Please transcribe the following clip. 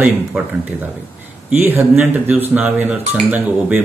Important ಇದ್ದಾವೆ. ಈ 18 ದಿವಸ ನಾವೇನಾದ್ರು ಚಂದಂಗ ಒಬೆ.